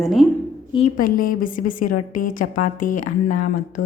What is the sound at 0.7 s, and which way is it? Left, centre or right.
A woman's voice, left.